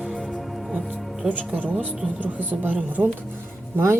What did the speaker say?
От точка росту, трохи заберемо ґрунт, має.